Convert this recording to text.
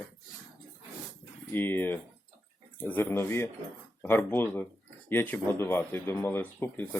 І зернові, гарбузи. Є чим годувати. І думали, скупляться.